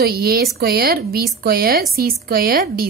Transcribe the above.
A square, B square, C square, D.